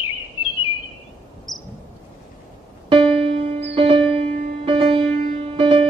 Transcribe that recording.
(no speech)